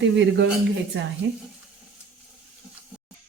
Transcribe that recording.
ते विरघळून घ्यायचं आहे.